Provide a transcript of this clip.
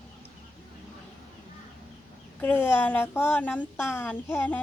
เกลือแล้วก็น้ำตาลแค่นั้น